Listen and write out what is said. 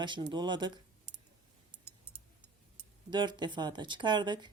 Başını doladık. 4 defa da çıkardık.